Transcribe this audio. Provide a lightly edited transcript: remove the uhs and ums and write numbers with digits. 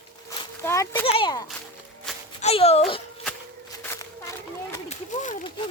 കാട്ടുകായ. അയ്യോ, എവിടേക്ക് പോണത്?